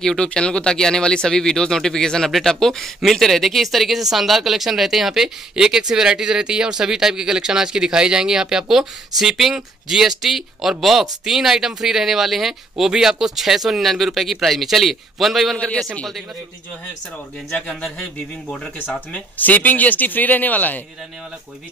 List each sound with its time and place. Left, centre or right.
0.0 s speech: centre
15.5 s speech: centre
17.5 s speech: centre
19.1 s speech: left